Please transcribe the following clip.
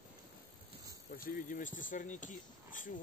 По всей видимости, сорняки всю.